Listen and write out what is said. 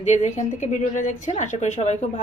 যে যেখান থেকে ভিডিওটা দেখছেন আশা করি সবাই খুব